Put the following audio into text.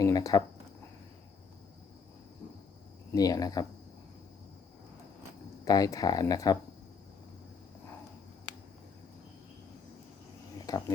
นะครับ เนี่ยนะครับ ใต้ฐานนะครับ